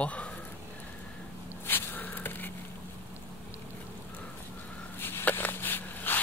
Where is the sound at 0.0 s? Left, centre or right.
Left.